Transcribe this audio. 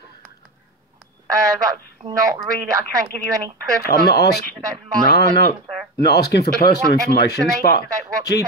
That's not really. I can't give you any personal information about my pension, sir. Not asking for personal information, but